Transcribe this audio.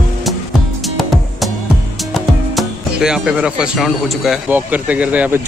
तो यहाँ पे मेरा फर्स्ट राउंड हो चुका है। वॉक करते करते यहाँ पे।